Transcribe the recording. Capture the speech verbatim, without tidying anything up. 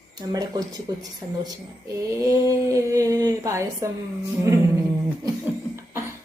നമ്മുടെ കൊച്ചു കൊച്ചു സന്തോഷങ്ങൾ. ഏ പായസം.